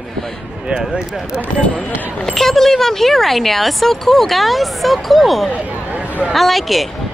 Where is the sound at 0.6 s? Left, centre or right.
Centre.